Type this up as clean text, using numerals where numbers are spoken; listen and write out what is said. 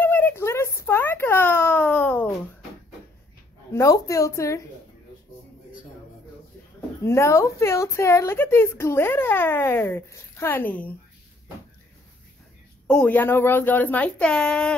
The way the glitter sparkle. No filter. No filter. Look at this glitter, honey. Oh, y'all know rose gold is my fave.